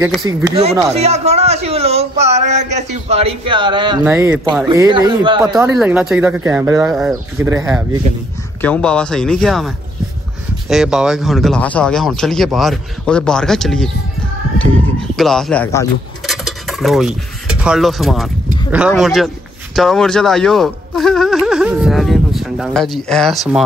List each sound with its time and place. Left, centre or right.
0.0 s a man's voice: centre
4.0 s a man's voice: centre
5.5 s speech: centre
8.5 s speech: centre
15.1 s speech: centre
16.3 s dishes: centre
18.7 s speech: centre